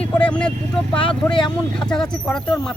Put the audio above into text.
করে মানে দুটো পা ধরে এমন ঘাচাঘাচি করাতে ওর মাথা।